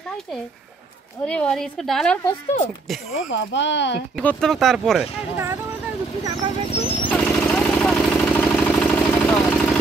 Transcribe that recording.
ওরে বাবা, इसको ডাল আর পোস্ত, ও বাবা। করতে হবে তারপরে।